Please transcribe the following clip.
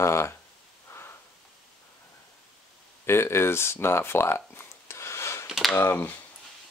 It is not flat.